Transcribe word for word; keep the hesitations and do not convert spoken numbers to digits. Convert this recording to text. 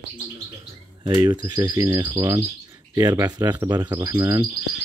أيوه شايفين يا اخوان، في أربع فراخ تبارك الرحمن.